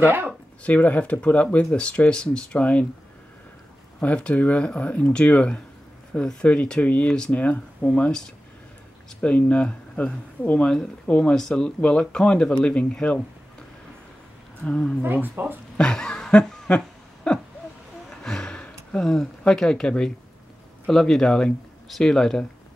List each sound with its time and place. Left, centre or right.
0.0 s speech: right
0.7 s speech: left
4.0 s speech: left
7.9 s speech: centre
14.6 s speech: centre
15.2 s speech: right
15.8 s speech: centre
16.6 s a sound: centre
20.9 s speech: centre